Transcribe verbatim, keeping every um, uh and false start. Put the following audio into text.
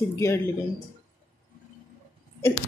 Girl بنت.